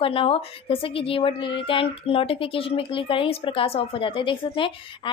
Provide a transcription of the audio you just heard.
करना हो, जैसे कि जीबोर्ड ले लेते हैं एंड नोटिफिकेशन पे क्लिक करेंगे, इस प्रकार से ऑफ हो जाता है, देख सकते हैं।